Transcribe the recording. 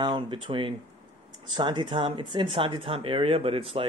Between Santitham, it's in Santitham area, but it's